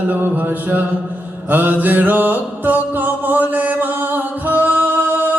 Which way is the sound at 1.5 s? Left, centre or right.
Right.